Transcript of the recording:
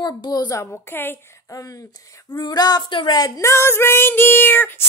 It blows up, okay? Rudolph the Red-Nosed Reindeer.